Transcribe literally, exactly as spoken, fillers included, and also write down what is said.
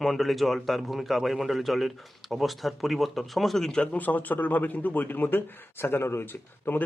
জল, তার ভূমিকা, বায়ুমণ্ডলে জলের অবস্থার পরিবর্তন, সমস্ত কিছু একদম সহজ সরলভাবে কিন্তু বইটির মধ্যে সাজানো রয়েছে। তোমাদের।